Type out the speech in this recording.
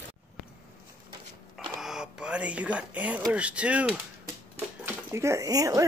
Oh, buddy, you got antlers too. You got antlers.